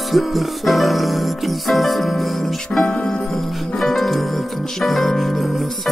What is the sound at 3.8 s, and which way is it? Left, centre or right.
Music, centre.